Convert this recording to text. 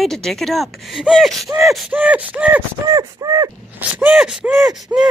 To dig it up.